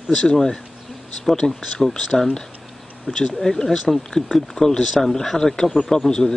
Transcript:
This is my spotting scope stand, which is an excellent, good quality stand, but I had a couple of problems with